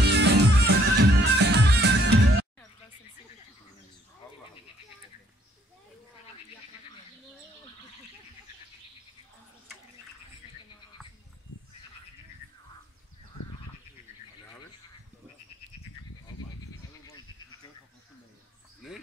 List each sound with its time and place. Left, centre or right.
0.0 s music: right